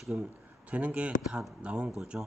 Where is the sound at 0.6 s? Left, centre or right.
Right.